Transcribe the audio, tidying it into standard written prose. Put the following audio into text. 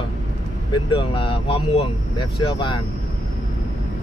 Bên đường là hoa muồng đẹp xưa vàng.